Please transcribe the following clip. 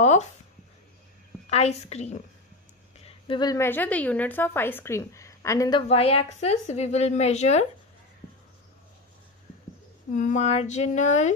Of ice cream. We will measure the units of ice cream, and in the y-axis we will measure marginal.